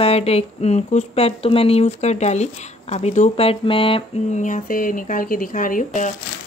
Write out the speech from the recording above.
कुछ पैड तो मैंने यूज़ कर डाली, अभी दो पैड मैं यहाँ से निकाल के दिखा रही हूँ।